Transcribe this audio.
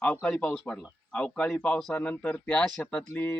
अवकाळी पाऊस पडला. अवकाळी पावसानंतर त्या शेतातली.